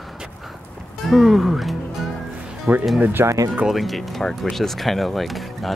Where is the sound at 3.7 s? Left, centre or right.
Centre.